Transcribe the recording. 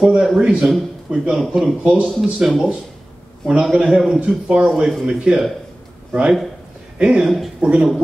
For that reason, we're going to put them close to the cymbals. We're not going to have them too far away from the kit, right? And we're going to